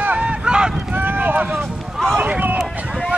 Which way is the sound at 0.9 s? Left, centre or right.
Right.